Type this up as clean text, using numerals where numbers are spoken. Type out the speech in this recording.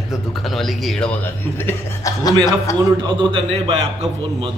तो दुकान वाले की एड़ा भगा दी। वो मेरा फोन उठाओ तो बोलता, नहीं भाई, आपका फोन मत।